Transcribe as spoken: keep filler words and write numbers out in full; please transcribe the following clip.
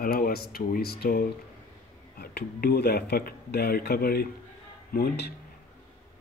Allow us to install, uh, to do the, fact, the recovery mode.